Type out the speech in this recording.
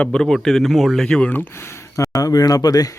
Rubber പൊട്ടി ഇതിന്റെ മുകളിലേക്ക് വീണു. വീണപ്പോൾ അതേ.